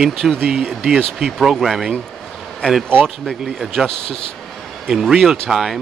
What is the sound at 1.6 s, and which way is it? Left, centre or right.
Speech, centre.